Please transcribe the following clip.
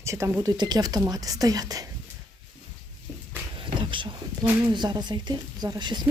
Чи там будуть такі автомати стояти. Так що планую зараз зайти. Зараз ще.